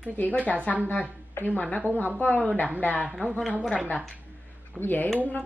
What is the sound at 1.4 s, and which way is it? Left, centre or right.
A woman's voice, left.